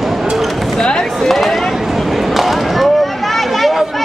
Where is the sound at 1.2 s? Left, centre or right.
Centre.